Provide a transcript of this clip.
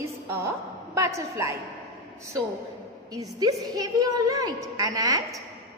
Is a butterfly. So, is this heavy or light? An ant?